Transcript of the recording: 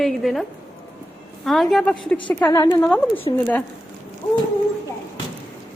Gidelim. Aa, gel bak, şuradaki şekerlerden alalım mı şimdi de? Gel.